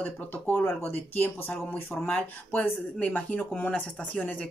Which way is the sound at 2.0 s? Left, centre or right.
Left.